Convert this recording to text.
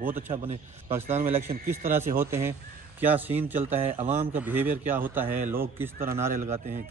बहुत अच्छा बने। पाकिस्तान में इलेक्शन किस तरह से होते हैं, क्या सीन चलता है, अवाम का बिहेवियर क्या होता है, लोग किस तरह नारे लगाते हैं।